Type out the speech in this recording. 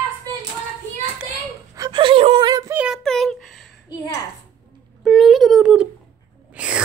Aspen, you want a peanut thing? You want a peanut thing? Eat half.